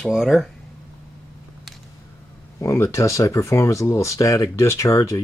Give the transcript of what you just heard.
Water. One of the tests I perform is a little static discharge. I